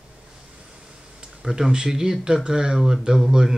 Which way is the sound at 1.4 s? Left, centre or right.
Centre.